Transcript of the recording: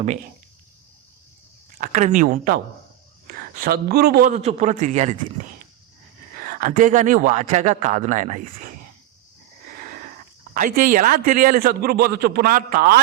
అక్కడ నీవు ఉంటావు. సద్గురు బోధ చొప్పున తెలియాలి దీన్ని, అంతేగాని వాచాగా కాదు నాయన ఇది. అయితే ఎలా తెలియాలి సద్గురు బోధ చొప్పున?